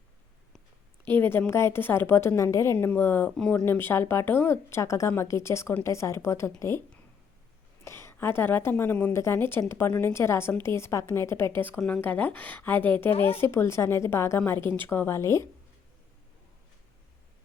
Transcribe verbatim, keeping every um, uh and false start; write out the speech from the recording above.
ఈ విధంగా అయితే సరిపోతుందండి. రెండు మూడు నిమిషాల పాటు చక్కగా మగ్గించేసుకుంటే సరిపోతుంది. ఆ తర్వాత మనం ముందుగానే చింతపండు నుంచి రసం తీసి పక్కనైతే పెట్టేసుకున్నాం కదా, అదైతే వేసి పులుసు అనేది బాగా మరిగించుకోవాలి.